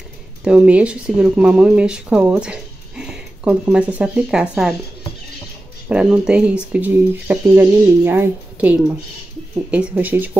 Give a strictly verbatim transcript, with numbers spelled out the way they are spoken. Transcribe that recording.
Então, eu mexo, seguro com uma mão e mexo com a outra quando começa a se aplicar, sabe? Pra não ter risco de ficar pingando em mim. Ai, queima. Esse rochedo de coco.